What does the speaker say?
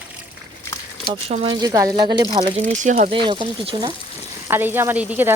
সবসময় যে গাছ লাগালে ভালো জিনিসই হবে এরকম কিছু না। আর এই যে আমার এইদিকে।